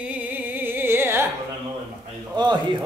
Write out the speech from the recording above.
Ahi.